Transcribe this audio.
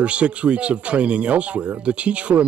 After 6 weeks of training elsewhere, the Teach for